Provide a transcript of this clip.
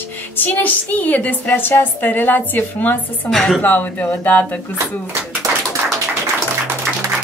Cine știe despre această relație frumoasă să mai aplaude o dată cu suflet.